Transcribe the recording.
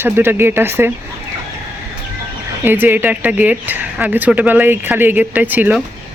দুটো গেট আছে, এই যে এটা একটা গেট, আগে ছোটবেলায় খালি এই গেটটাই ছিল।